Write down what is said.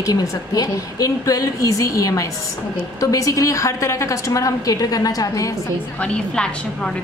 मिल सकती है इन 12 easy EMIs। तो बेसिकली हर तरह का कस्टमर हम केटर करना चाहते हैं। और ये फ्लैगशिप प्रोडक्ट।